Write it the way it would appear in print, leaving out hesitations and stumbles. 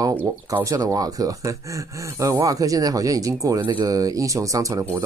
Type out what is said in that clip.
我搞笑的瓦尔克，瓦尔克现在好像已经过了那个英雄商船的活动。